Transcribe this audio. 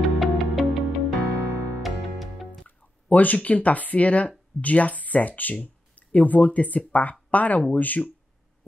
Hoje, quinta-feira, dia 7. Eu vou antecipar para hoje.